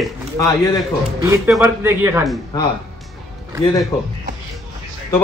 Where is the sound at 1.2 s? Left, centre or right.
Centre.